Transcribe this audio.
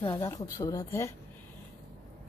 ज़्यादा खूबसूरत है।